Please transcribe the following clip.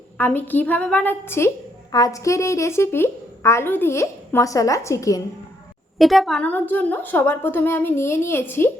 আমি কিভাবে বানাচ্ছি আজকের এই রেসিপি আলু দিয়ে মশলা চিকেন। এটা বানানোর জন্য সবার প্রথমে আমি নিয়ে নিয়েছি।